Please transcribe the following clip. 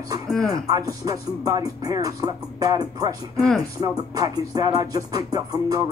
I just met somebody's parents, left a bad impression. They smelled the package that I just picked up from the.